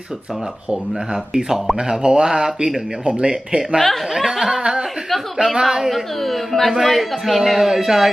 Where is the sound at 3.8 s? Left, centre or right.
Centre.